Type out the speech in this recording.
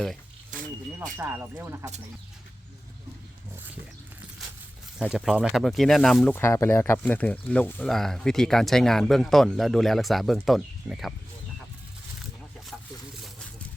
เลย ตัวนี้จะมีรอบซ่ารอบเร็วนะครับ โอเค น่าจะพร้อมแล้วครับ เมื่อกี้แนะนำลูกค้าไปแล้วครับเรื่องถึง วิธีการใช้งานเบื้องต้น และดูแลรักษาเบื้องต้นนะครับ นะครับตัวนี้เขาเสียบปลั๊กตัวนี้จะบอกว่า